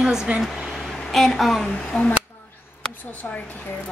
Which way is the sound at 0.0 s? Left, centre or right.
Centre.